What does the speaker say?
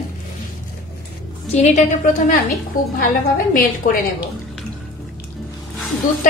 চিনিটাকে প্রথমে আমি খুব ভালোভাবে মেল্ট করে নেব। দুধটা।